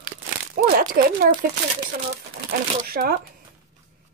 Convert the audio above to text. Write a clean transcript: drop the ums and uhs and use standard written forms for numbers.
Oh, that's good. Another 15% off NFL shop.